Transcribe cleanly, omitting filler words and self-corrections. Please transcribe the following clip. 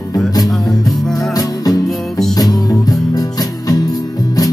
That I found a love so true.